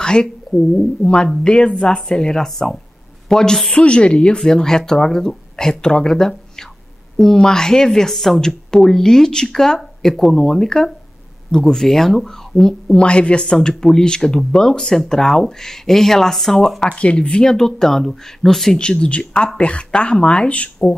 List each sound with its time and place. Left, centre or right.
0.0 s speech: centre
3.7 s speech: left
16.9 s speech: left
17.4 s speech: centre
18.8 s speech: centre